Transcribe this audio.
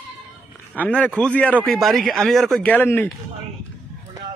আপনারা খুঁজি আর কই বাড়ি, আমি আর কই গেলেন নি।